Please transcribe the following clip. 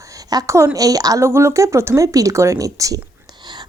এখন এই আলুগুলোকে প্রথমে পিল করে নিচ্ছি।